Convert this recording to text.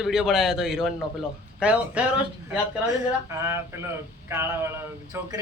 Video બનાવ્યો હતો હિરોઈનનો પેલો કયો કયો રોસ્ટ યાદ કરાવજો ને જરા. હા, પેલો કાળા વાળા છોકરી.